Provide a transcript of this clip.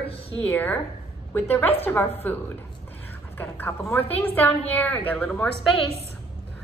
Here with the rest of our food. I've got a couple more things down here. I got a little more space.